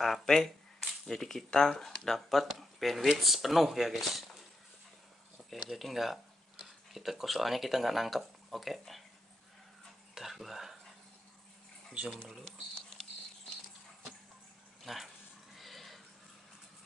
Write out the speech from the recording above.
Jadi kita dapat bandwidth penuh ya guys. Oke, jadi nggak kita, soalnya kita nggak nangkep. Oke, ntar gua zoom dulu. Nah.